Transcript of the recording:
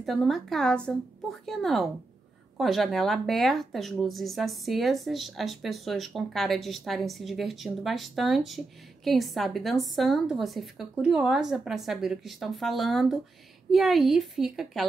Numa casa, por que não? Com a janela aberta, as luzes acesas, as pessoas com cara de estarem se divertindo bastante, quem sabe dançando, você fica curiosa para saber o que estão falando, e aí fica aquela